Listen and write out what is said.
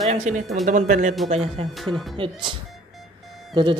Sayang sini, teman-teman pengen lihat mukanya sayang. Sini. Tuh.